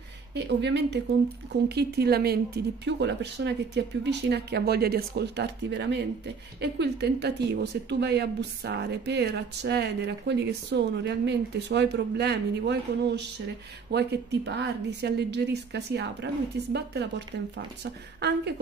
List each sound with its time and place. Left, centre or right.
0.3 s speech: right